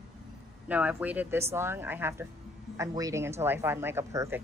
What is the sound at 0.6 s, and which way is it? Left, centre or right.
Speech, centre.